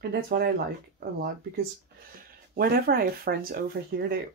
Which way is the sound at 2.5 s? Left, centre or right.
Right.